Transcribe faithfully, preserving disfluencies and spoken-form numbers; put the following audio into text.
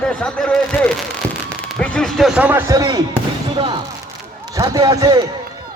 সাথে রয়েছে বিশিষ্ট সমাজসেবী বিশুদা, সাথে আছে।